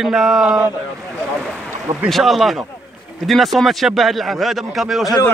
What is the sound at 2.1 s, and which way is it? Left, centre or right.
Speech, centre.